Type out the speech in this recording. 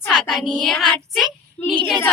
ছাতা নিয়ে হাঁটছে, মিঠে।